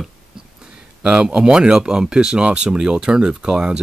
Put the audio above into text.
I'm winding up, I'm pissing off some of the alternative clowns.